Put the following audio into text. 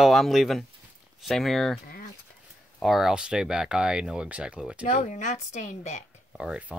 Oh, I'm leaving. Same here. Alright, I'll stay back. I know exactly what to do. No, you're not staying back. Alright, fine.